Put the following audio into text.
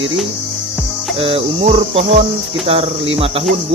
Umur pohon sekitar 5 tahun.